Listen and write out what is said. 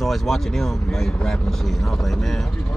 Always watching them like rapping shit, and I was like, man.